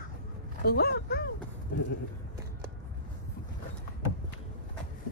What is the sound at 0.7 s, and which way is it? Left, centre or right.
Speech, left.